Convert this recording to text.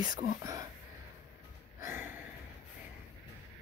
Squat.